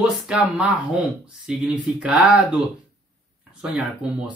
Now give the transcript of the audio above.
Mosca marrom, significado. Sonhar com mosca.